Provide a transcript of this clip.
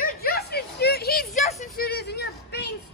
You're Justin Studios. He's Justin Studios, and you're Bane.